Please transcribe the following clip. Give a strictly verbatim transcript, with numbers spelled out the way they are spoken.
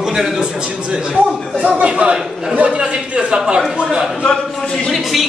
Propunere de o sută cincizeci. Bun, sau Dar nu continuați de ăsta parte. Pune fie.